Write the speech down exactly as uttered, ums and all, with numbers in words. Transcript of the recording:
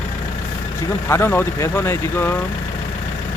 지금 다른 어디 배선에 지금.